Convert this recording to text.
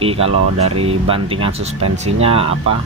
Tapi kalau dari bantingan suspensinya apa?